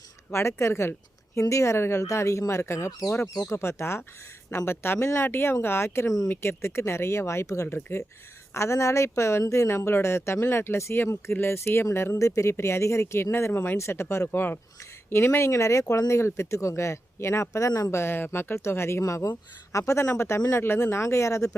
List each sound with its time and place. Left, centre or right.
0.3 s speech: left
17.9 s speech: left